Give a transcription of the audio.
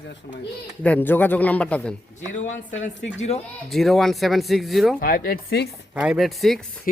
দেন যোগাযোগ নাম্বারটা দেন। 01760 01760 586 586।